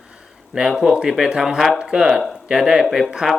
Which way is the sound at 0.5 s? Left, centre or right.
Centre.